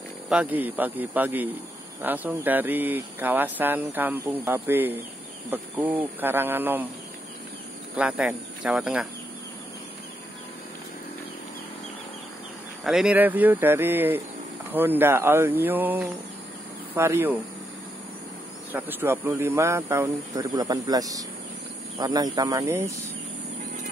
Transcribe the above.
Pagi, pagi, pagi. Langsung dari kawasan Kampung Babe, Beku, Karanganom, Klaten, Jawa Tengah. Kali ini review dari Honda All New Vario 125 tahun 2018. Warna hitam manis.